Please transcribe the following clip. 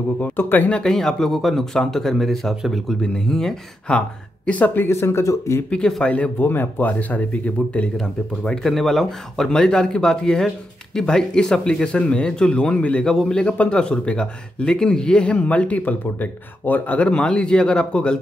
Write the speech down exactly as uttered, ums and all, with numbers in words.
लोगों को, तो कहीं ना कहीं आप लोगों का नुकसान तो खैर मेरे हिसाब से बिल्कुल भी नहीं है। हाँ, इस एप्लीकेशन का जो एपीके फाइल है वो मैं आपको R S R A P K boot Telegram पे प्रोवाइड करने वाला हूँ। और मज़ेदार की बात यह है कि भाई इस एप्लीकेशन में जो लोन मिलेगा वो मिलेगा पंद्रह सौ रुपये का, लेकिन ये है मल्टीपल प्रोडक्ट। और अगर मान लीजिए अगर आपको गलती